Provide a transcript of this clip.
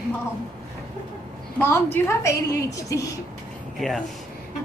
Mom. Mom, do you have ADHD? Yes.